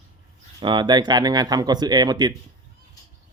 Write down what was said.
ได้การในงานทำก็ซื้อแอร์มาติด